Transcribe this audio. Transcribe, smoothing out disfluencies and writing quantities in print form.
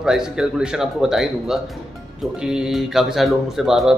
Pricing calculation आपको बता ही दूंगा, क्योंकि काफ़ी सारे लोग मुझसे बार बार।